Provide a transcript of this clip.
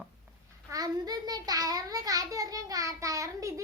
അന്തെന്ന് ടയറിലെ കാറ്റ് തെറിക്കാൻ ടയറിന്റെ ഇത്.